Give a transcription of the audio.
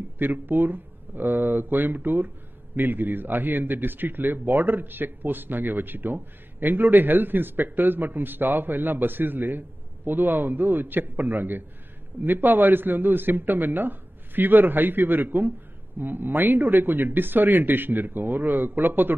திருப்பூர், கோயம்புத்தூர், நீலகிரிஸ் ஆகிய இந்த டிஸ்ட்ரிக்ட்ல border check post நாங்கள் வச்சிட்டோம். எங்களுடைய ஹெல்த் இன்ஸ்பெக்டர்ஸ் மற்றும் ஸ்டாஃப் எல்லாம் பஸ்ஸஸ்ல பொதுவாக வந்து செக் பண்றாங்க. நிப்பா வைரஸ்ல வந்து சிம்டம் என்ன, fever, high fever இருக்கும், மைண்டோட கொஞ்சம் டிஸ்ஓரியன்டேஷன் இருக்கும், ஒரு குழப்பத்தோட.